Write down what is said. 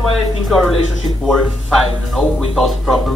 Why I think our relationship worked fine, you know, without problem.